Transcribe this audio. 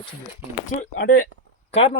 వచ్చింది. అంటే కారణం.